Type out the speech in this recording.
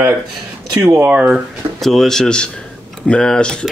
Back to our delicious mashed